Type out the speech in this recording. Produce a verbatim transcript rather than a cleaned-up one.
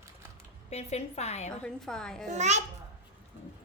เป็นเฟรนช์ฟรายอะ เอาเฟรนช์ฟรายเออ ไม่